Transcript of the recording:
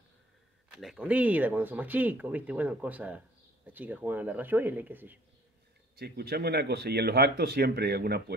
La escondida cuando son más chicos, ¿viste? Bueno, cosas, las chicas juegan a la rayuela y qué sé yo. Sí, escuchame una cosa, y en los actos siempre hay alguna apuesta.